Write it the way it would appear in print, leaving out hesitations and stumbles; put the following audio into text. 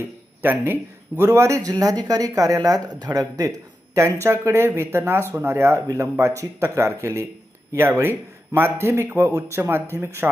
त्यांनी गुरुवारी जिल्हाधिकारी कार्यालयात धडक देत त्यांच्याकडे वेतनास होणाऱ्या विलंबाची तक्रार केली. यावेळी माध्यमिक व उच्च माध्यमिक शाळा.